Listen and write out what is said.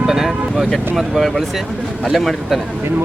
ಕೆಟ್ಟ ಮಾತು ಬಳಸಿ ಹಲ್ಲೆ ಮಾಡಿರ್ತಾನೆ.